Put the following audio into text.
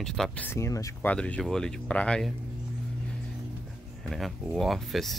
Onde está piscinas, quadras de vôlei de praia, né? O office.